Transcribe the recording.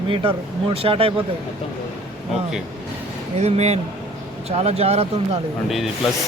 Metre 3 short అయిపోతాయి. Okay. ఇది main, చాలా జాగ్రత్త ఉండాలి. అంటే ఇది ప్లస్.